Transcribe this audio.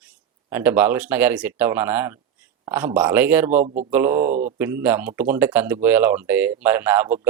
అంటే బాలకృష్ణ గారికి సెట్ అవ్వనానా? బాలయ్య గారి బాబు బుగ్గలు పిండి ముట్టుకుంటే కందిపోయేలా ఉంటాయి, మరి నా బుగ్గలు.